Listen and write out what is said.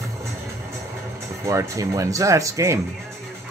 Before our team wins. That's game.